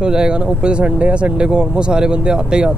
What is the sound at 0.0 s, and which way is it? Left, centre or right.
Speech, right.